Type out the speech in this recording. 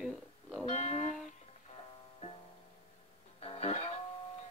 Lord.